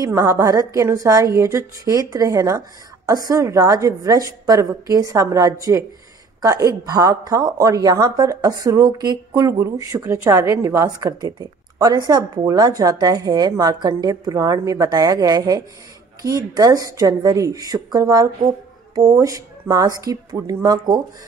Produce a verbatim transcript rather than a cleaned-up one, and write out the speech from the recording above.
महाभारत के अनुसार यह जो क्षेत्र है ना, असुर राज वृषपर्व के साम्राज्य का एक भाग था और यहाँ पर असुरों के कुलगुरु शुक्राचार्य निवास करते थे। और ऐसा बोला जाता है, मार्कंडेय पुराण में बताया गया है कि दस जनवरी शुक्रवार को पौष मास की पूर्णिमा को।